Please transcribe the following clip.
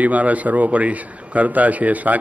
મહારાજ સર્વોપરી કરતા છે.